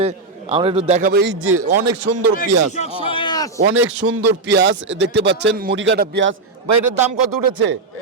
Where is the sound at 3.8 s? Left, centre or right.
Right.